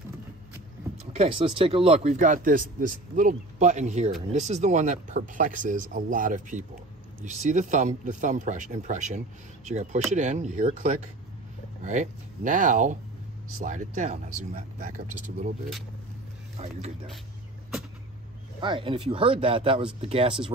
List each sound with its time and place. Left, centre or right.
1.1 s speech: right
16.5 s speech: right
18.6 s speech: centre